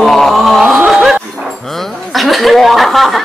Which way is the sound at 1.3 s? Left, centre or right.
Centre.